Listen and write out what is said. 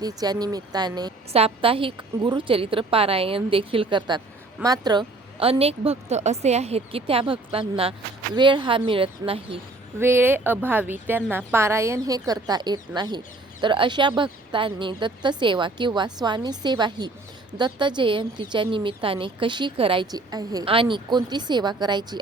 च्या निमित्ताने साप्ताहिक गुरुचरित्र पारायण देखील करतात. मात्र अनेक भक्त असे आहेत की त्या भक्तांना वेळ हा मिळत नाही, वेळेअभावी त्यांना पारायण हे करता येत नाही. तर अशा भक्तांनी दत्तसेवा किंवा स्वामी सेवा ही दत्त जयंतीच्या निमित्ताने कशी करायची आहे आणि कोणती सेवा करायची?